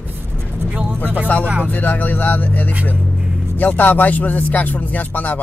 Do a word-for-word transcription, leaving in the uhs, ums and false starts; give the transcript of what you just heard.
Depois passá-lo a conduzir à realidade é diferente. E ele está abaixo, mas esses carros foram desenhados para andar.